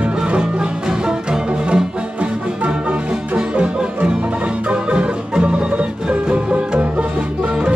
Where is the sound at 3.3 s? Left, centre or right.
Right.